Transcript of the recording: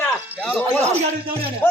யாருக்கு தேவையான?